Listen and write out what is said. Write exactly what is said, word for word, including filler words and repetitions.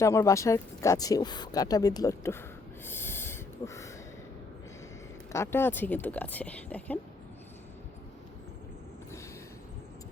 আমার বাসার কাছে। উফ, কাটা বিঁধলো একটু, উফ, কাটা আছে কিন্তু গাছে, দেখেন।